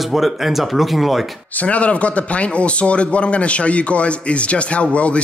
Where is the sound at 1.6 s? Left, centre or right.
Left.